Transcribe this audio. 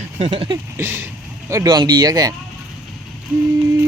ดวงดีคักแท้